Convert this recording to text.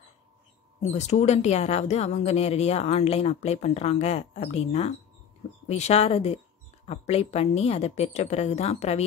உங்கள் ஸ்டூடெண்ட் யாராவது அவங்க நேரடியாக ஆன்லைன் அப்ளை பண்ணுறாங்க அப்படின்னா விஷாரது அப்ளை பண்ணி அதை பெற்ற பிறகு தான்.